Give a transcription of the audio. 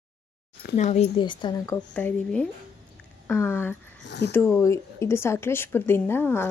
ನಾವೀಗ ದೇವಸ್ಥಾನಕ್ಕೆ ಹೋಗ್ತಾ ಇದ್ದೀವಿ. ಇದು ಸಕಲೇಶ್ಪುರದಿಂದ.